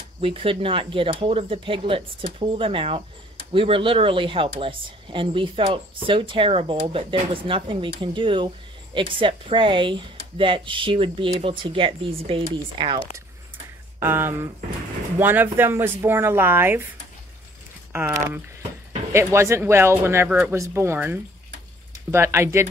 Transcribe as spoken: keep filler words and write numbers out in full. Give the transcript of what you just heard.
We could not get a hold of the piglets to pull them out. We were literally helpless, and we felt so terrible, but there was nothing we can do except pray that she would be able to get these babies out. Um, one of them was born alive. Um, it wasn't well whenever it was born, but I did